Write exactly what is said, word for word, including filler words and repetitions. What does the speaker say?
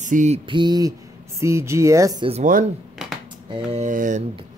C P C G S is one, and.